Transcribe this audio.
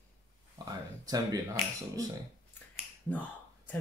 Alright, 10 being the highest, obviously. No.